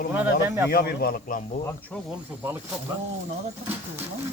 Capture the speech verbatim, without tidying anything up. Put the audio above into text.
Buna da dem yapalım. Dünya bir balık lan bu. Lan çok oğlum çok balık çok lan. Oo, ne kadar çok lan.